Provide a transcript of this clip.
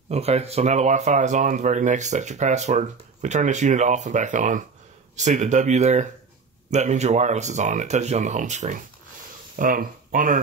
Okay, so now the Wi-Fi is on. The very next, that's your password. If we turn this unit off and back on, you see the W there? That means your wireless is on. It tells you on the home screen. On our